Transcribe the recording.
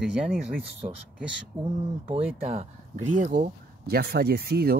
De Yannis Ritsos, que es un poeta griego ya fallecido.